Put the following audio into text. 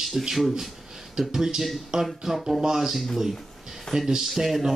The truth, to preach it uncompromisingly, and to stand on.